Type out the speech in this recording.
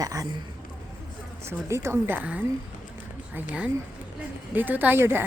Daan. So, dito ang daan. Ayan. Dito tayo daan.